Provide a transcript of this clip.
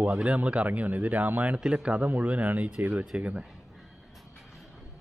അതിൽ നമ്മൾ കറങ്ങി വന്നത്. ഇത് രാമായണത്തിലെ കഥ മുഴുവനാണ് ഈ ചെയ്തു വെച്ചേക്കുന്നത്.